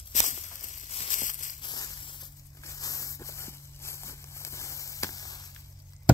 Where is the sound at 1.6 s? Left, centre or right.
Left.